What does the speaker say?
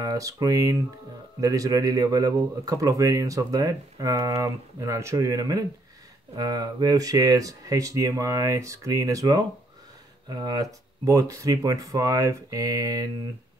Screen that is readily available, a couple of variants of that, and I'll show you in a minute. Waveshare's HDMI screen as well, both 3.5 and